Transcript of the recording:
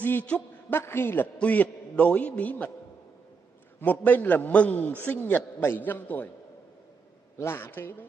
Di chúc bác ghi là tuyệt đối bí mật. Một bên là mừng sinh nhật 75 tuổi. Lạ thế đấy.